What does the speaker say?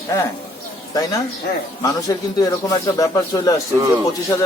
হ্যাঁ, তাই না? মানুষের কিন্তু এরকম একটা ব্যাপার চলে আসছে যে 25,000।